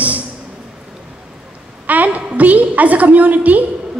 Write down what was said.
And we as a community